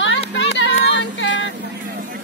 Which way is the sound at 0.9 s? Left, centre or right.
Left.